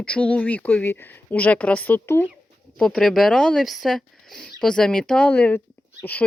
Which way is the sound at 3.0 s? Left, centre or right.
Centre.